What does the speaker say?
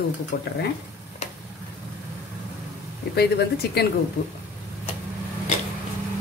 உப்பு போட்டுறேன். இப்போ இது வந்து சிக்கனுக்கு உப்பு.